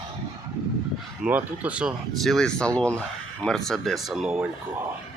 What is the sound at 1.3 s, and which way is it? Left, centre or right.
Speech, centre.